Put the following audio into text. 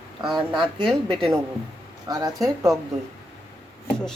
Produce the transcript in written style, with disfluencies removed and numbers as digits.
আর নারকেল বেটে নেবো, আর আছে টক দই।